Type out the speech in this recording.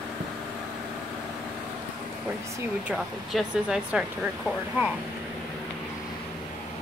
Of course, you would drop it just as I start to record, huh?